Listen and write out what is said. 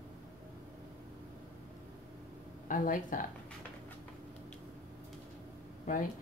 I like that, right?